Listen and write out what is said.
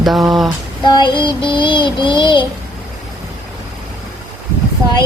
ดอ ดออีดีดี สอ